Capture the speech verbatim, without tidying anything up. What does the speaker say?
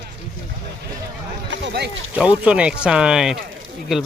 ચૌદસો ને એકસાઠ ઈગલ.